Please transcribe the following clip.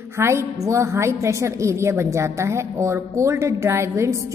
High pressure area बन जाता है और cold dry winds.